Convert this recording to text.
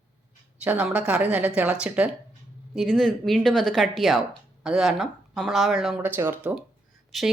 പക്ഷേ നമ്മുടെ കറി നല്ല തിളച്ചിട്ട് ഇരുന്ന് വീണ്ടും അത് കട്ടിയാവും. അത് കാരണം നമ്മൾ ആ വെള്ളവും കൂടെ ചേർത്തു. പക്ഷേ.